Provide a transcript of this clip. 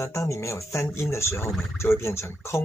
当你没有三音的时候呢，就会变成空。